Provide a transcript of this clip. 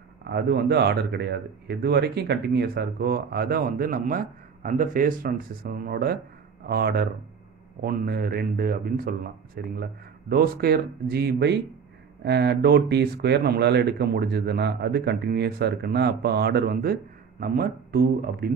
அது வந்து ஆர்டர் கிடையாது. எது வரைக்கும் கண்டினியூஸாக இருக்கோ அதை வந்து நம்ம அந்த ஃபேஸ் ட்ரான்சிஷனோட ஆர்டர் 1, 2 அப்படின்னு சொல்லலாம். சரிங்களா? Doh square G by doh t square நம்மளால் எடுக்க முடிஞ்சதுன்னா அது கண்டினியூஸாக இருக்குன்னா அப்போ ஆர்டர் வந்து நம்ம 2 அப்படின்னு.